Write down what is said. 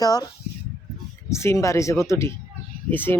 সিম বাড়িছে কতটি এই সিম।